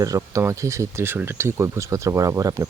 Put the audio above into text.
রক্ত মাখিয়ে সেই ত্রিশূলটা ঠিক ওই ভোজপত্র বরাবর আপনি।